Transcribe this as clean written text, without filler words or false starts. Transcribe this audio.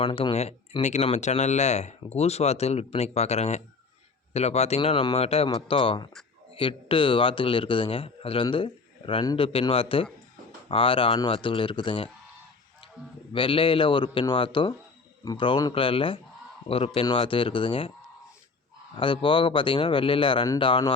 வணக்கம்ங்க. இன்றைக்கி நம்ம சேனலில் கூஸ் வாத்துகள் விற்பனைக்கு பார்க்குறேங்க. இதில் பார்த்தீங்கன்னா நம்மகிட்ட மொத்தம் 8 வாத்துகள் இருக்குதுங்க. அதில் வந்து 2 பெண் வாத்து, 6 ஆண் வாத்துகள் இருக்குதுங்க. வெள்ளையில் ஒரு பெண் வாத்தும் ப்ரௌன் கலரில் ஒரு பெண் வாத்தும் இருக்குதுங்க. அது போக பார்த்திங்கன்னா வெள்ளையில் 2 ஆண்.